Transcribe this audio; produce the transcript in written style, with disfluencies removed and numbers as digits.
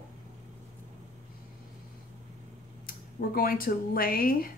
We're going to lay